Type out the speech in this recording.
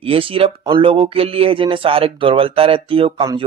ये सिरप उन लोगों के लिए है जिन्हें शारीरिक दुर्बलता रहती हो, कमजोर।